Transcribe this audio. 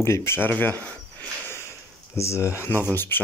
Długiej przerwie z nowym sprzętem.